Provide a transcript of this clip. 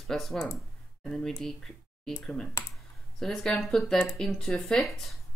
plus 1, and then we decrement. So let's go and put that into effect.